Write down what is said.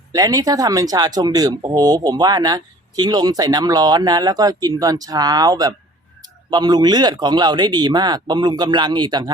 และนี่ถ้าทำเป็นชาชงดื่มโอ้โหผมว่านะ ทิ้งลงใส่น้ำร้อนนะ แล้วก็กินตอนเช้าแบบ บำรุงเลือดของเราได้ดีมากบำรุงกำลังอีกต่างหาก